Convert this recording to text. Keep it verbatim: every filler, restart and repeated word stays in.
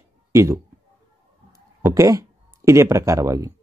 ಇದು. ಓಕೆ, ಇದೇ ಪ್ರಕಾರವಾಗಿ.